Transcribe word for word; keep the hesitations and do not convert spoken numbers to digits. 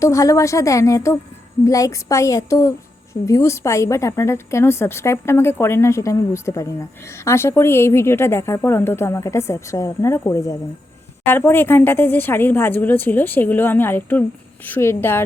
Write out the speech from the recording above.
ভালোবাসা দেন, এত লাইকস পাই, এত ভিউজ পাই, বাট আপনারা কেন সাবস্ক্রাইবটা আমাকে করেন না সেটা আমি বুঝতে পারি না। আশা করি এই ভিডিওটা দেখার পর অন্তত আমাকে একটা সাবস্ক্রাইব আপনারা করে যাবেন। তারপরে এখানটাতে যে শাড়ির ভাঁজগুলো ছিল সেগুলো আমি আরেকটু শেড দেওয়ার।